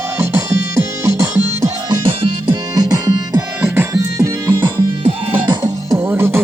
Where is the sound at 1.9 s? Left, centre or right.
Right.